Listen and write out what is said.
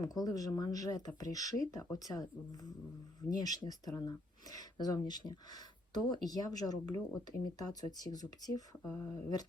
Коли вже манжета пришита, оця внешня сторона, зовнішня, то я вже роблю от імітацію цих зубців.